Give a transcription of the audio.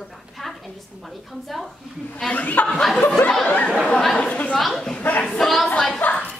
Backpack and just money comes out. And I was drunk. So I was like,